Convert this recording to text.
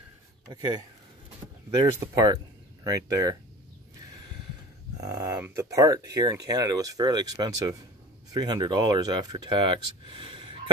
Okay, there's the part right there. The part here in Canada was fairly expensive, $300 after tax.